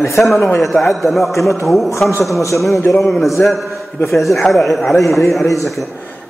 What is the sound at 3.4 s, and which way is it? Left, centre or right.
Speech, left.